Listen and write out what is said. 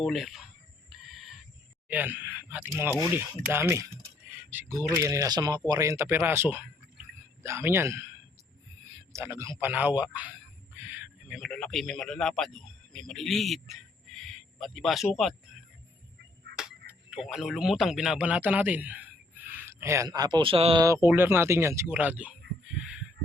Cooler. Ayan, ating mga huli. Ang dami. Siguro yan ay nasa mga 40 piraso. Dami niyan. Talagang panawa. May malalaki, may malalapad, oh. May maliliit. Iba't iba sukat. Kung ano lumutang, binabanata natin. Ayan, apaw sa cooler natin yan, sigurado.